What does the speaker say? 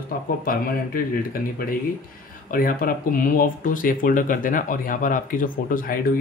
दोस्तों आपको permanently delete करनी पड़ेगी। और यहाँ पर आपको move off to safe folder कर देना और यहाँ पर आपकी जो फोटोज़ हाइड हुई।